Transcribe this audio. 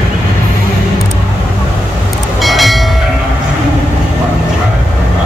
I cannot choose one child.